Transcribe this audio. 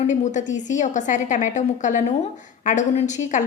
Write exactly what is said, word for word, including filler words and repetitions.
నుండి మూత తీసి ఒకసారి టమాటో ముక్కలను అడుగు నుంచి కలుపు.